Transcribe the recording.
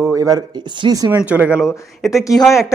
এবার শ্রী সিমেন্ট চলে গেল। এতে কি হয়, একটা